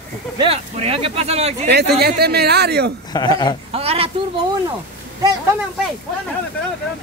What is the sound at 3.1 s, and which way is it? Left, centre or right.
Speech, centre.